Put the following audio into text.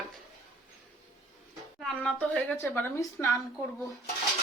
রান্না তো হয়ে গেছে, এবার আমি স্নান করব।